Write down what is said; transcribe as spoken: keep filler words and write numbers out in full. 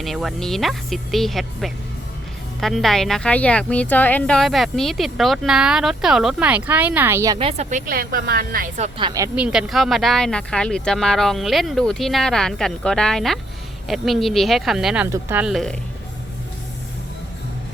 ในวันนี้นะ City Hatchback ท่านใดนะคะ อยากมีจอ Android แบบนี้ติดรถนะ รถเก่ารถใหม่ค่ายไหน อยากได้สเปคแรงประมาณไหน สอบถามแอดมินกันเข้ามาได้นะคะ หรือจะมาลองเล่นดูที่หน้าร้านกันก็ได้นะ แอดมินยินดีให้คำแนะนำทุกท่านเลย